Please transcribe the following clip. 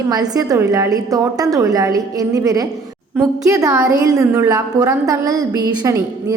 മത്സ്യത്തൊഴിലാളി, തോട്ടം തൊഴിലാളി എന്നിവരെ മുഖ്യധാരയിൽ നിന്നുള്ള പുറന്തള്ളൽ ഭീഷണി.